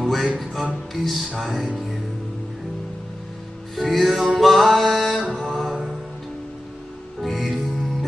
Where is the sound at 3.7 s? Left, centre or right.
Centre.